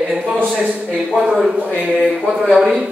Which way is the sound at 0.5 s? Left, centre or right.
Right.